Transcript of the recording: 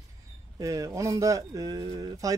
Onun da